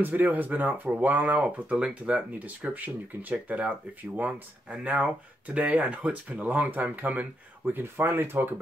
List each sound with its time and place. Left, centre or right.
0.0 s speech: right